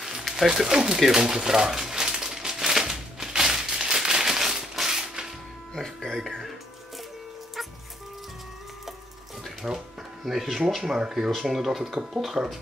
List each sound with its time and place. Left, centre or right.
0.5 s speech: centre
0.9 s speech: centre
1.2 s crumpling: centre
5.8 s music: centre
7.6 s music: centre
9.6 s speech: centre
11.2 s speech: centre